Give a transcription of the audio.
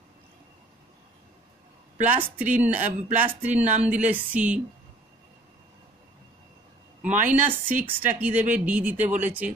Plus থ্রির নাম দিলে সি, মাইনাস সিক্সটা কী দেবে? ডি দিতে বলেছে।